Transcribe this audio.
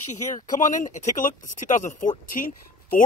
Here, come on in and take a look at this 2014 Ford.